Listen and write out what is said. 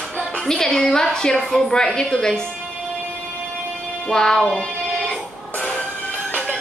Ini kayak tiba-tiba cheerful bright gitu guys. Wow.